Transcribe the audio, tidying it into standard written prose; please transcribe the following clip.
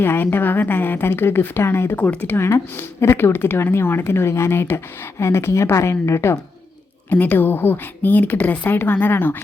എന്റെ വക തനിക്കൊരു ഗിഫ്റ്റാണ്, ഇത് കൊടുത്തിട്ട് വേണം, ഇതൊക്കെ കൊടുത്തിട്ട് വേണം നീ ഓണത്തിന് ഒരുങ്ങാനായിട്ട് എന്നൊക്കെ ഇങ്ങനെ പറയുന്നുണ്ട് കേട്ടോ. എന്നിട്ട് ഓഹോ, നീ എനിക്ക് ഡ്രസ്സായിട്ട് വന്നതാണോ?